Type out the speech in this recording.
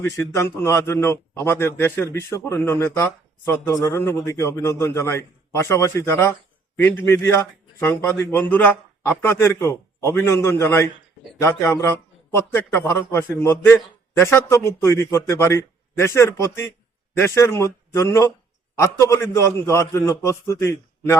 সিদ্ধান্ত নেওয়ার জন্য আমাদের দেশের বিশ্ববরেণ্য নেতা শ্রদ্ধেয় নরেন্দ্র মোদীকে অভিনন্দন জানাই। পাশাপাশি যারা প্রিন্ট মিডিয়া সাংবাদিক বন্ধুরা, আপনাদেরকেও অভিনন্দন জানাই, যাতে আমরা প্রত্যেকটা ভারতবাসীর মধ্যে দেশাত্মবোধ তৈরি করতে পারি, দেশের প্রতি, দেশের জন্য আত্মবলিদান দেওয়ার জন্য প্রস্তুতি নেওয়া।